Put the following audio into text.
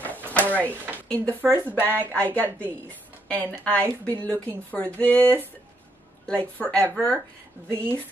All right, in the first bag I got these, and I've been looking for this like forever. These